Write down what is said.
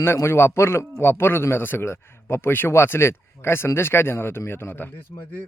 म्हणजे वापरलं वापरलं तुम्ही आता सगळं, पैसे वाचलेत, काय संदेश काय देणार आहे तुम्ही यातून आता? संदेश म्हणजे.